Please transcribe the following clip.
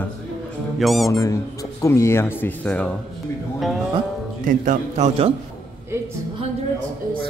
영어는 조금 이해할 수 있어요. 어? 10,000? 800.